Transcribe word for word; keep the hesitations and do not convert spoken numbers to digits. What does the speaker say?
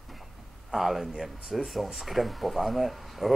Ale Niemcy są skrępowane.